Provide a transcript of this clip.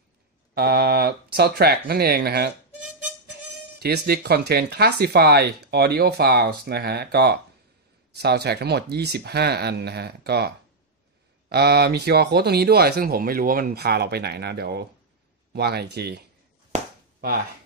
Soundtrack นั่นเองนะฮะ This disc contain classified audio files นะฮะ ก็ soundtrack ทั้งหมด 25 อันนะฮะ ก็มี QR code ตรงนี้ด้วย ซึ่งผมไม่รู้ว่ามันพาเราไปไหนนะ เดี๋ยวว่ากันอีกทีไป